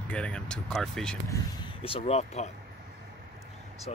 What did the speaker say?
Getting into carp fishing. It's a rough pot. So.